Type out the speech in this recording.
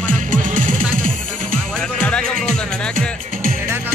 ನಡ್ಯಾಕ ಬರೋಲ್ಲ, ನಡ್ಯಾಕ.